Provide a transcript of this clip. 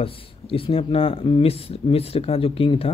इसने अपना मिस्र का जो किंग था।